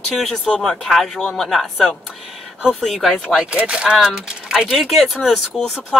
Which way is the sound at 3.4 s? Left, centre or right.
Right.